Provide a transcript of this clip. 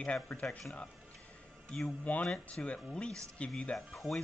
Have protection up. You want it to at least give you that poison.